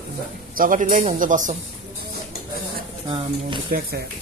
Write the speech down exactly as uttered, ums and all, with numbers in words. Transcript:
चकटी ल्याइ हुन्छ बस्छौँ। म प्याक छ।